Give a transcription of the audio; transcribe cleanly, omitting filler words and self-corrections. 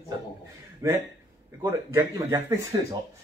ね。これ今逆転してるでしょ。